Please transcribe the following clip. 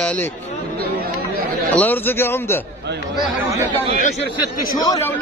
عليك. الله يرزق يا عمده. عشر 6 شهور.